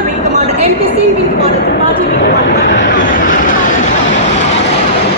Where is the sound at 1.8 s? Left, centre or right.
Left.